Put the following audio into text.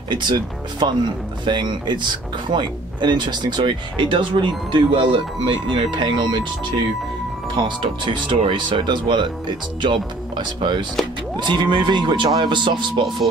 It's a fun thing. It's quite an interesting story. It does really do well at, you know, paying homage to past Doctor Who stories, so it does well at its job, I suppose. The TV movie, which I have a soft spot for.